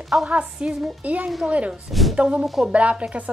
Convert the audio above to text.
ao racismo e à intolerância. Então vamos cobrar para que essa